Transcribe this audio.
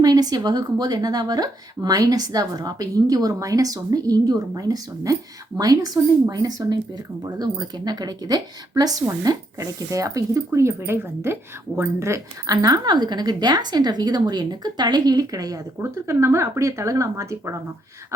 Minus ஏ வகுக்கும் போது என்ன தான் வரும்? மைனஸ் தான் வரும். அப்போ இங்கே ஒரு -1, இங்கே ஒரு -1, -1 -1 பெருக்கும் பொழுது உங்களுக்கு என்ன கிடைக்குது? +1 கிடைக்குது. அப்போ இதுக்குரிய விடை வந்து 1. நாலாவது கணக்கு, டேஸ் என்ற விகிதமுறை எண்ணுக்கு தலைகீழி கிடையாது. கொடுத்துருக்கிற நம்பர் அப்படியே தலைகளாக மாற்றி போடணும்.